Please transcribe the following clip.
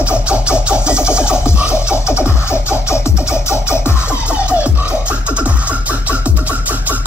(no speech)